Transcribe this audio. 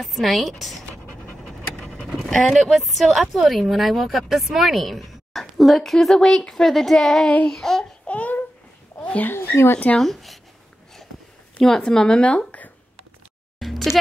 Last night, and it was still uploading when I woke up this morning. Look who's awake for the day. Yeah, you want down? You want some mama milk? Today.